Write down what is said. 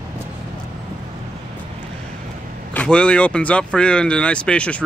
Completely opens up for you into a nice spacious